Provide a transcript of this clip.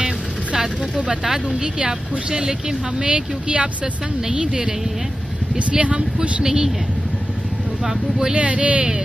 साधकों को बता दूंगी कि आप खुश हैं, लेकिन हमें क्योंकि आप सत्संग नहीं दे रहे हैं इसलिए हम खुश नहीं हैं। तो बापू बोले अरे।